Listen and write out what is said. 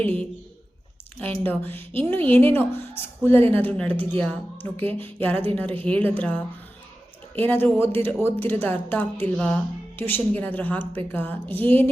ಹೇಳಿ. ಆ್ಯಂಡ್ ಇನ್ನೂ ಏನೇನೋ ಸ್ಕೂಲಲ್ಲಿ ಏನಾದರೂ ನಡೆದಿದೆಯಾ? ಓಕೆ, ಯಾರಾದರೂ ಏನಾದರೂ ಹೇಳಿದ್ರಾ? ಏನಾದರೂ ಓದ್ತಿರೋದು ಅರ್ಥ ಆಗ್ತಿಲ್ವಾ? ಟ್ಯೂಷನ್ಗೆ ಏನಾದರೂ ಹಾಕಬೇಕಾ? ಏನೇ.